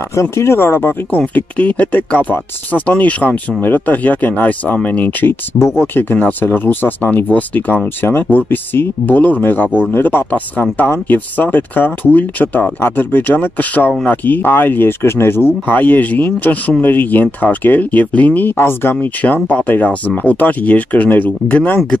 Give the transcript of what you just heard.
Խնդիրը Ղարաբաղի կոնֆլիկտի հետ է կապված։ Ռուսաստանի իշխանությունները տեղյակ են այս ամեն ինչից, բողոք է գնացել Ռուսաստանի ոստիկանությանը, որպեսզի բոլոր մեղավորները պատասխան տան եւ սա պետք է թույլ չտալ։ Ադրբեջանը կշարունակի այլ երկրներում հայերին ճնշումների ենթարկել եւ լինի ազգամիջյան պատերազմ օտար երկրներում։ Գնանք։